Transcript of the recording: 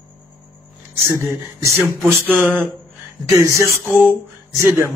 C'est des imposteurs, des escrocs et des